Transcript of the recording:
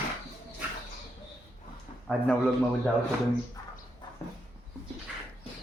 આજના વ્લોગમાં બધા આવશો તમે.